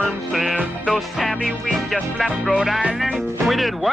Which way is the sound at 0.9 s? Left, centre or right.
Centre.